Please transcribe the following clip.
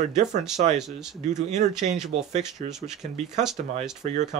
Are different sizes due to interchangeable fixtures which can be customized for your company.